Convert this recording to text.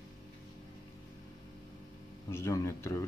Ждем некоторое время.